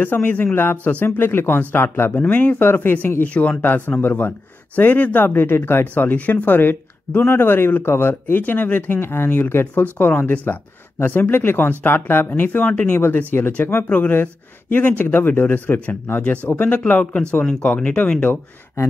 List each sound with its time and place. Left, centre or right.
0.0 s speech: left
6.0 s speech: left
17.5 s speech: centre